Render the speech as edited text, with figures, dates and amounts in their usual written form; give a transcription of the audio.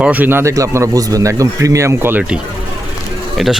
সরাসরি না দেখলে আপনারা বুঝবেন না, একদম প্রিমিয়াম কোয়ালিটি এটা।